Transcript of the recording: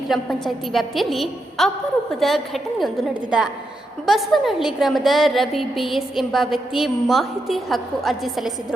ಗ್ರಾಮ ಪಂಚಾಯಿತಿ ವ್ಯಾಪ್ತಿಯಲ್ಲಿ ಅಪರೂಪದ ಘಟನೆಯೊಂದು ನಡೆದಿದೆ. ಬಸವನಹಳ್ಳಿ ಗ್ರಾಮದ ರವಿ ಬಿಎಸ್ ಎಂಬ ವ್ಯಕ್ತಿ ಮಾಹಿತಿ ಹಕ್ಕು ಅರ್ಜಿ ಸಲ್ಲಿಸಿದರು.